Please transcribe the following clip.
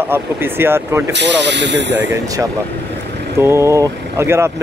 आपको PCR 24 our में मिल जाएगा इंशाल्लाह। तो अगर आपने।